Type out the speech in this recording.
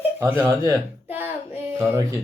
Hadi hadi. Tamam. Kara kedi.